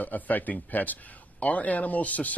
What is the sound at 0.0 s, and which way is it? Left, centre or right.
A woman's voice, left.